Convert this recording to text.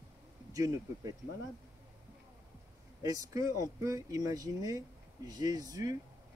Dieu ne peut pas être malade. Est-ce qu'on peut imaginer Jésus?